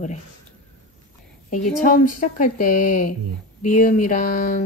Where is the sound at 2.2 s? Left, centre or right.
Left.